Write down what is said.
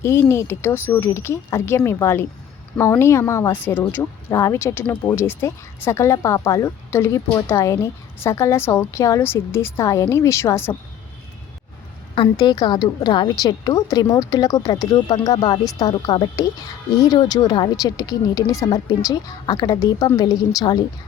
ఈ నీటితో సూర్యుడికి అర్ఘ్యం ఇవ్వాలి. మౌని అమావాస్య రోజు రావి చెట్టును పూజిస్తే సకల పాపాలు తొలగిపోతాయని, సకల సౌఖ్యాలు సిద్ధిస్తాయని విశ్వాసం. అంతేకాదు, రావి చెట్టు త్రిమూర్తులకు ప్రతిరూపంగా భావిస్తారు కాబట్టి ఈరోజు రావి చెట్టుకి నీటిని సమర్పించి అక్కడ దీపం వెలిగించాలి.